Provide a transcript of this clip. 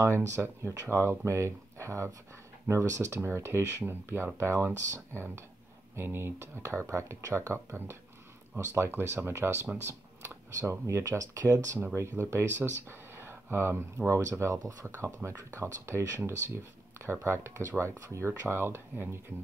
Signs that your child may have nervous system irritation and be out of balance and may need a chiropractic checkup and most likely some adjustments. So we adjust kids on a regular basis. We're always available for complimentary consultation to see if chiropractic is right for your child, and you can